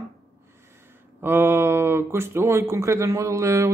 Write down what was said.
Кој што, овој конкретен модел е.